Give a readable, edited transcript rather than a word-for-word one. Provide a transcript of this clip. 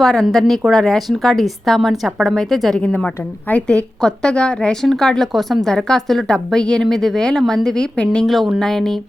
వారందరినీ కూడా ration card ఇస్తామని చెప్పడం అయితే జరిగిందన్నమాట. అయితే కొత్తగా రేషన్ కార్డుల కోసం దరఖాస్తులు 78,000 మందివి పెండింగ్లో ఉన్నాయని.